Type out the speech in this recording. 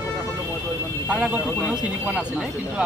তাৰ আগতো কোনেও চিনি পোৱা নাছিলে, কিন্তু।